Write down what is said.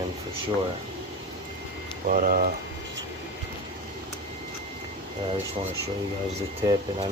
For sure. But yeah, I just want to show you guys the tip, and I